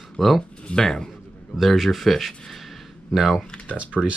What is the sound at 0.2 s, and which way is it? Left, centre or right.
Speech, centre.